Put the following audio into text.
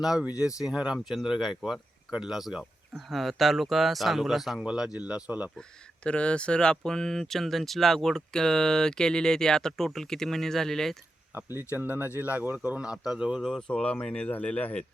नाव विजयसिंह रामचंद्र गायकवाड, कडलासगाव. हा, तालुका सांगोला. तालुका सांगोला, जिल्हा सोलापूर. तर सर, आपण चंदनची लागवड केलेली आहे, ते आता टोटल किती महिने झालेले आहेत? आपली चंदनाची लागवड करून आता जवळजवळ 16 महिने झालेले आहेत.